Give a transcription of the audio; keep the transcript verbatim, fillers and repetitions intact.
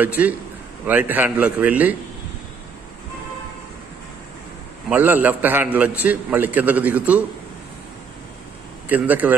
వచ్చి రైట్ హ్యాండ్లోకి వెళ్ళి మళ్ళీ లెఫ్ట్ హ్యాండ్లో వచ్చి మళ్ళీ కిందకు దిగుతూ కిందకి.